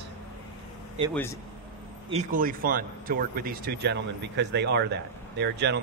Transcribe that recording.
It was equally fun to work with these two gentlemen because they are that. They are gentlemen.